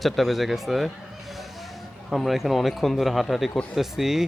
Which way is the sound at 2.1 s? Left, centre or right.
Centre.